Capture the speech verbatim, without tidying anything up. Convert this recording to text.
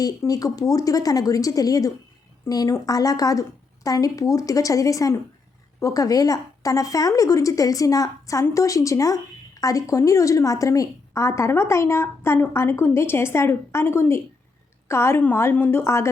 నీకు పూర్తిగా తన గురించి తెలియదు. నేను అలా కాదు, తనని పూర్తిగా చదివేశాను. ఒకవేళ తన ఫ్యామిలీ గురించి తెలిసినా సంతోషించినా అది కొన్ని రోజులు మాత్రమే. ఆ తర్వాత అయినా తను అనుకుందే చేస్తాడు అనుకుంది. కారు మాల్ ముందు ఆగ.